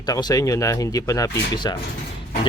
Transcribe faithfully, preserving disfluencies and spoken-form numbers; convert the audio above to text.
Ko sa inyo na hindi pa napipisa.